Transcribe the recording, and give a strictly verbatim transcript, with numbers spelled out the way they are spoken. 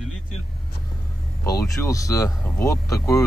Получился вот такой.